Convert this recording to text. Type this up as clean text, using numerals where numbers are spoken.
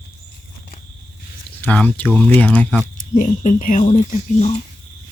สามจูมเรียงเลยครับ เรียงเป็นแถวเลยจ้ะพี่น้อง